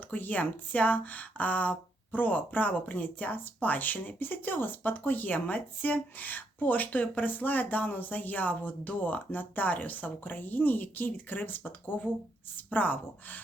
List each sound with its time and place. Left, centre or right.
0.1 s speech: left